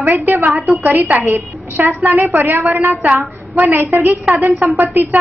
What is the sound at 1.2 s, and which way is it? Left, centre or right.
A woman's voice, right.